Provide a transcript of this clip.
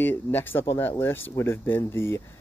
Next up on that list would have been the